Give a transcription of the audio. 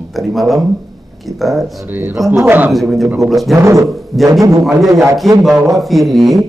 Tadi malam kita Hari Rabu malam, jam 12 malam. Jadi Bung Alia yakin bahwa Firli